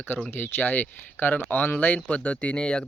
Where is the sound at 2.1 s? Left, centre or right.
Left.